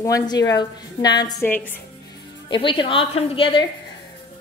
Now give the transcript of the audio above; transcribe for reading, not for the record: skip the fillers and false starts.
1096. If we can all come together.